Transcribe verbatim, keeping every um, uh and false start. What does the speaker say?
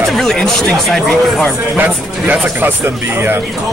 That's a really interesting side B. Or That's that's a custom B, yeah.